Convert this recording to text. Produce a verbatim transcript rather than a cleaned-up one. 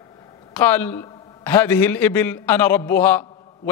قال: هذه الإبل أنا ربها.